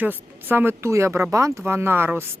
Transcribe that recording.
Що саме туя Брабант, вона росте.